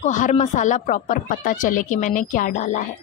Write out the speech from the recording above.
को हर मसाला प्रॉपर पता चले कि मैंने क्या डाला है।